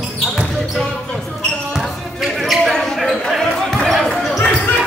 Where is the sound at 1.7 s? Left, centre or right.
Centre.